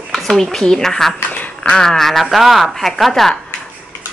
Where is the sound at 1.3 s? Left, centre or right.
Left.